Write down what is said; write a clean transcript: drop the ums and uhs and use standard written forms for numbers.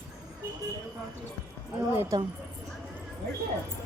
એવું તો.